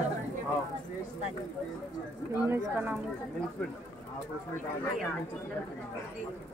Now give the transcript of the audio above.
इसका नाम।